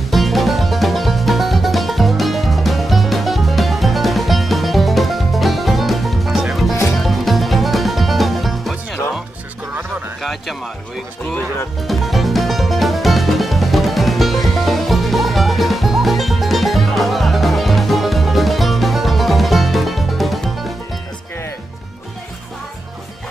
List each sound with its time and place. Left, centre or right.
0.1 s music: centre
11.9 s music: centre